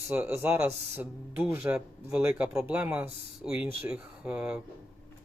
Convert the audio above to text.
Зараз дуже велика проблема у інших.